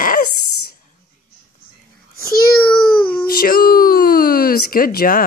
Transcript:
S. Shoes. Shoes. Good job.